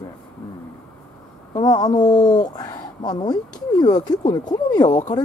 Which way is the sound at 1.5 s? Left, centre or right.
Centre.